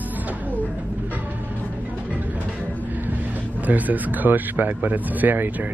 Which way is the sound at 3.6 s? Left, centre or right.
Right.